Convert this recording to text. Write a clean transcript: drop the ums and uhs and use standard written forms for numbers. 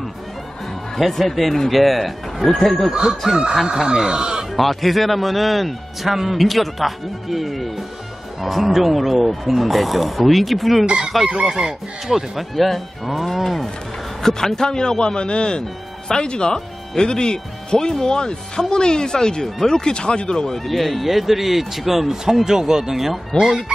대세되는 게 모텔도 코친 반탐이에요. 아, 대세라면은 참 인기가 좋다. 인기 품종으로 보면 되죠. 그 인기 품종도 가까이 들어가서 찍어도 될까요? 예. 그 반탐이라고 하면은 사이즈가 애들이 거의 뭐 한 3분의 1 사이즈 막 이렇게 작아지더라고요, 애들이. 예, 얘들이 지금 성조거든요. 이게.